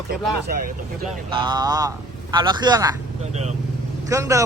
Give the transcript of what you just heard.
Kevlar ไม่ใช่กระจก Kevlar อ๋อเอาแล้วเครื่องอ่ะ เครื่องเดิม เครื่องเดิม